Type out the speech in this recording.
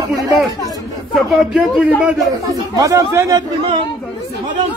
Pour l'image. C'est pas bien pour l'image de la fille. Madame, c'est un être humain. Madame.